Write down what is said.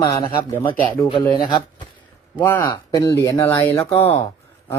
มานะครับ เดี๋ยวมาแกะดูกันเลยนะครับ ว่าเป็นเหรียญอะไรแล้วก็